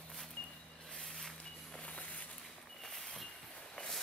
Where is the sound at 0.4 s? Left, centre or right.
Left.